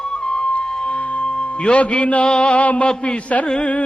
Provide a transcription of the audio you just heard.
యోగినామపి.